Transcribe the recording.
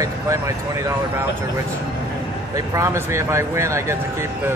To claim my $20 voucher, which they promised me if I win, I get to keep the